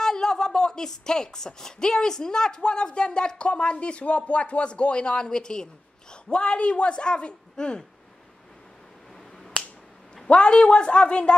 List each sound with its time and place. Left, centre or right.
0.0 s a woman's voice: centre
10.3 s a woman's voice: left